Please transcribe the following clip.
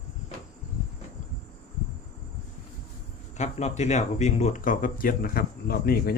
ครับรอบที่แล้วก็วิ่งรูด9กับ7นะครับ รอบนี้ก็